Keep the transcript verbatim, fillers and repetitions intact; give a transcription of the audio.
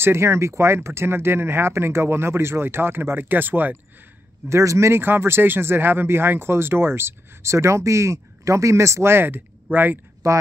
Sit here and be quiet and pretend it didn't happen and go, well, nobody's really talking about it. Guess what? There's many conversations that happen behind closed doors. So don't be, don't be misled, right, by